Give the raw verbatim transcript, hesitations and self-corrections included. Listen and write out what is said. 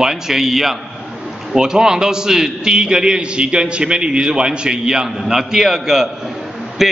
完全一样。我通常都是第一个练习跟前面例题是完全一样的，然后第二个。